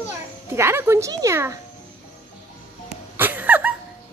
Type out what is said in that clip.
Tidak ada kuncinya.